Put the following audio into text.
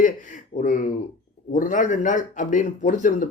ஒரு ஒரு நாள் 2 நாள் அப்படின்னு பொறுத்திருந்து.